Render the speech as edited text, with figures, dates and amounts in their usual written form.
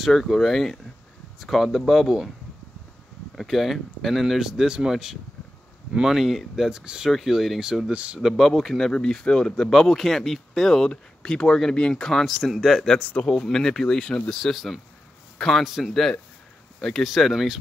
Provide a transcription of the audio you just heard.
Circle, right? It's called the bubble. Okay? And then there's this much money that's circulating, so the bubble can never be filled. If the bubble can't be filled, people are going to be in constant debt. That's the whole manipulation of the system. Constant debt. Like I said, let me